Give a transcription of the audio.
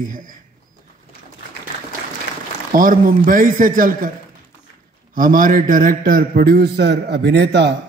है। और मुंबई से चलकर हमारे डायरेक्टर, प्रोड्यूसर, अभिनेता।